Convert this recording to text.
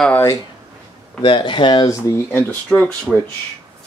that has the end of stroke switch.